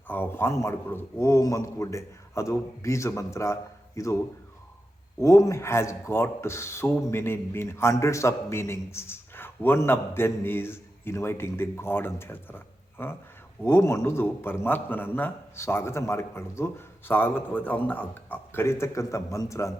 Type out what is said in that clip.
ಆಹ್ವಾನ ಮಾಡಿಕೊಳ್ಳೋದು. ಓಂ ಅಂದ ಕೂಡಲೇ ಅದು ಬೀಜ ಮಂತ್ರ ಇದು. Om has got so many hundreds of meanings. One of them is inviting the God ಅಂತ ಹೇಳ್ತಾರೆ. ಓಂ ಅನ್ನೋದು ಪರಮಾತ್ಮನನ್ನು ಸ್ವಾಗತ ಮಾಡಿಕೊಳ್ಳೋದು, ಸ್ವಾಗತ ಅವನ್ನ ಕರೀತಕ್ಕಂಥ ಮಂತ್ರ ಅಂತ.